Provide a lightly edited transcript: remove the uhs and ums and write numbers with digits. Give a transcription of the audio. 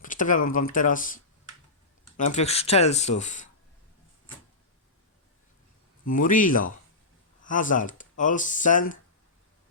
Przedstawiam wam teraz najpierw strzelców. Murillo, Hazard, Olsen.